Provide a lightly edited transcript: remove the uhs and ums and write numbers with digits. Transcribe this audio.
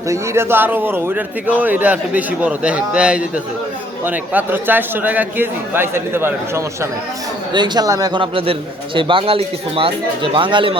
তো এইটা তো আরো বড়, ওইটার থেকেও এটা একটু বেশি বড়, দেখেন দেখাই যেতেছে অনেক, মাত্র 400 টাকা কেজি, পয়সা নিতে পারবেন, সমস্যা নাই। তো ইনশাল্লাহ আমি এখন আপনাদের সেই বাঙালি কিছু মাছ, যে বাঙালি।